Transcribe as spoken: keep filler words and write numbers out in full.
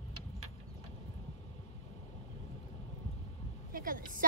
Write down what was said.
Check out the